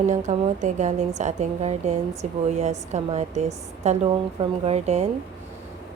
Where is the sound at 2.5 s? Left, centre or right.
Right.